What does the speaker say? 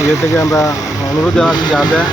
ইয়ে থেকে আমরা অনুরোধ জানাচ্ছি যাতে।